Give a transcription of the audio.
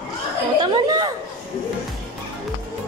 Oh, tama na.